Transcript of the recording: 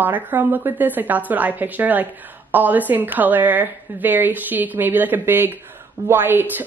Monochrome look with this. Like that's what I picture, like all the same color, very chic, maybe like a big white